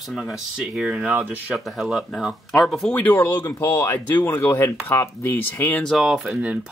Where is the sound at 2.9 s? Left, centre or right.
Centre.